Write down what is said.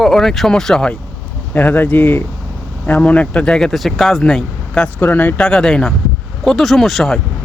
অনেক সমস্যা হয়। দেখা যায় যে এমন একটা জায়গাতে সে কাজ নেই, কাজ করে নাই, টাকা দেয় না, কত সমস্যা হয়।